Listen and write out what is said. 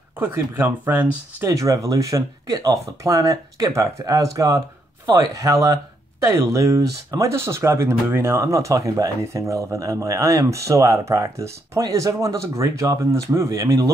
Quickly become friends, stage a revolution, get off the planet, get back to Asgard, fight Hela, they lose. Am I just describing the movie now? I'm not talking about anything relevant, am I? I am so out of practice. Point is, everyone does a great job in this movie. I mean,